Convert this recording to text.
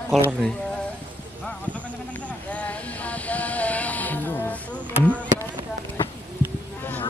Kolor nih.